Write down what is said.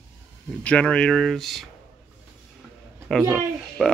Generators. Yeah.